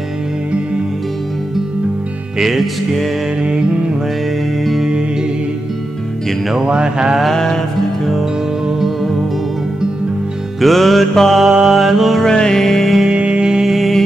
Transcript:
It's getting late, you know I have to go. Goodbye, Lorraine.